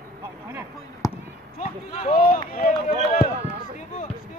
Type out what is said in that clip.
Çok güzel. Çok iyi. İşte bu. İşte.